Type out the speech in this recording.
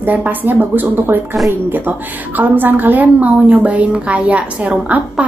Dan pastinya bagus untuk kulit kering gitu. Kalau misalnya kalian mau nyobain kayak serum apa